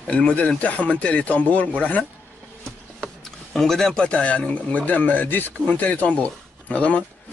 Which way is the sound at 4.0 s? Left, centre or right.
Left.